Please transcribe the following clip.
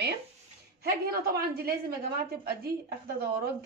تمام. هاجي هنا طبعا دي لازم يا جماعة تبقى دي اخده دوران.